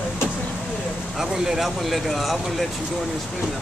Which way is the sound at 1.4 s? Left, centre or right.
Centre.